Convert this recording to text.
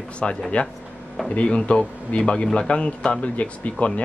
Saja ya. Jadi untuk di bagian belakang kita ambil jack speakon ya.